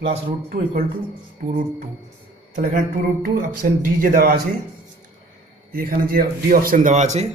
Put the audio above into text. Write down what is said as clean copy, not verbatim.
Plus root two equal to two root two। তাহলে এখানে two root two, option D যে দেওয়া আছে, এখানে যে ডি অপশান দেওয়া আছে।